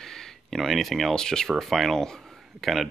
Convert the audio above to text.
you know, anything else, just for a final kind of